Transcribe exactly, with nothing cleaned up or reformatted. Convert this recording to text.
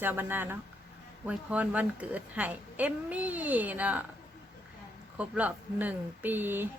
เจ้าบรรณาเนาะ อวยพรวันเกิดให้เอมมี่เนาะ ครบรอบหนึ่งปี